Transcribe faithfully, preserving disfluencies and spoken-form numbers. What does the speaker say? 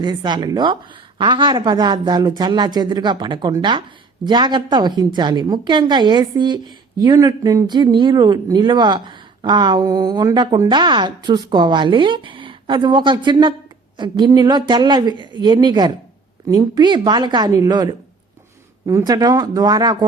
ప్రదేశాలలో ఆహార పదార్థాలు చల్లా చెదురుగా పడకుండా జాగ్రత్త వహించాలి. ముఖ్యంగా ఏసీ యూనిట్ నుంచి నీరు నిల్వ ఉండకుండా చూసుకోవాలి. అది ఒక చిన్న గిన్నెలో తెల్ల వెనిగర్ నింపి బాల్కనీలో ఉంచడం ద్వారా.